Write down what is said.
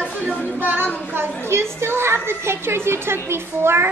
Do you still have the pictures you took before?